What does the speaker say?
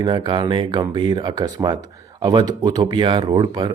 ના કારણે ગંભીર અકસ્માત. અવધ ઉથોપિયા રોડ પર.